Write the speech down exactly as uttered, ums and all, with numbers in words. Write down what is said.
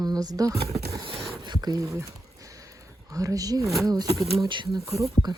У нас дах в Києві. В гаражі, але ось підмочена коробка.